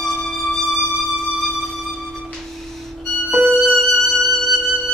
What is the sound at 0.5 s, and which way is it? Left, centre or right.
Music, centre.